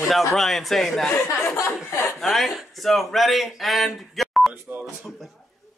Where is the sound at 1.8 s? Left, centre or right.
Left.